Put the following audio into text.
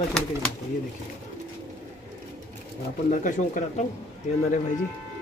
छोड़ के दिखाता हूँ, ये देखिए, और आपको नर का शौक कराता हूँ। ये नर है भाई जी।